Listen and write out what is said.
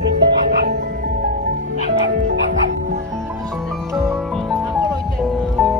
Acolo, uite.